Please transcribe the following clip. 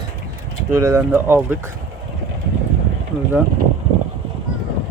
Röleden de aldık. Burada.